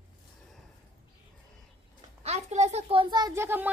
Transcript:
आजकल ऐसा कौन सा जगह।